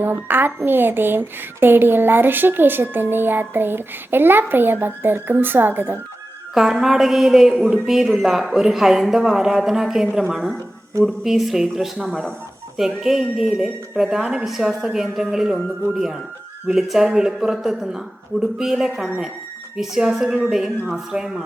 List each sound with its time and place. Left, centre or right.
0.0 s speech: right
6.5 s a woman's voice: centre